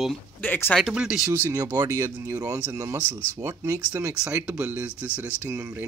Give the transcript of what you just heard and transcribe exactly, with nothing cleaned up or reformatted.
The excitable tissues in your body are the neurons and the muscles. What makes them excitable is this resting membrane.